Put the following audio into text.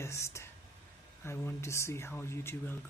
Test. I want to see how YouTube.